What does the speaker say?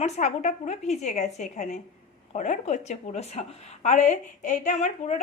আমার সাবুটা পুরো ভিজে গেছে, এখানে হড়হড় করছে পুরো। আরে এইটা আমার পুরোটা।